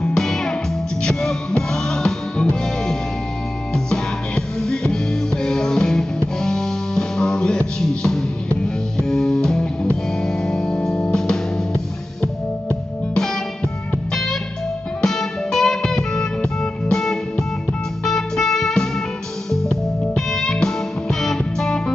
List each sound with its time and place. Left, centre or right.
0.0 s music: centre
3.7 s music: centre
13.1 s music: centre
15.0 s music: centre